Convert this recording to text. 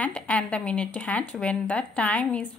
And the minute hand when the time is.